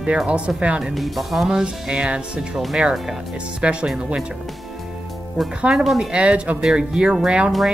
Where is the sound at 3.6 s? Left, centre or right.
Right.